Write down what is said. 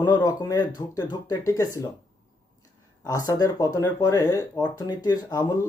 কোনো রকমে ধুঁকতে ধুঁকতে টিকেছিল। আসাদের পতনের পরে অর্থনীতির আমূল